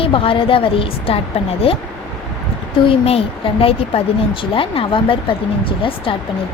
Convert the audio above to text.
பாரத வரி ஸ்டார்ட் பண்ணது தூய்மை 2015 நவம்பர் 15 ஸ்டார்ட் பண்ணியிருக்காங்க.